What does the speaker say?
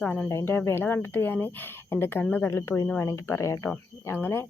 സാധനമുണ്ട്. അതിന്റെ വില കണ്ടിട്ട് ഞാൻ എന്റെ കണ്ണ് തള്ളിപ്പോയി എന്ന് വേണമെങ്കിൽ പറയാം കേട്ടോ. അങ്ങനെ.